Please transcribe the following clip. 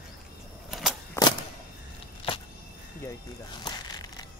Giờ chị cả.